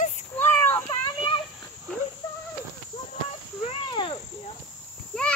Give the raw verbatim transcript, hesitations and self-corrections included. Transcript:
Squirrel, Mommy! We saw one more through. Yeah. Yeah.